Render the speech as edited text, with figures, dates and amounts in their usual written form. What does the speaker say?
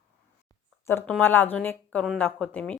तर तुम्हाला अजून एक करून दाखवते मी.